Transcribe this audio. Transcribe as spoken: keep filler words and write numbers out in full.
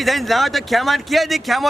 જઈને જાઓ તો ખેમાન કે દી ખેમો.